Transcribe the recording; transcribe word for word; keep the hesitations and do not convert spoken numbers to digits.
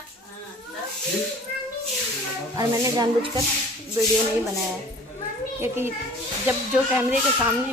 और मैंने जानबूझकर वीडियो नहीं बनाया है, क्योंकि जब जो कैमरे के सामने।